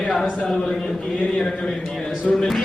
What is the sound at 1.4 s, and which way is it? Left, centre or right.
Speech, centre.